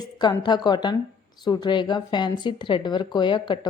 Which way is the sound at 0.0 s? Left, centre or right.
Centre.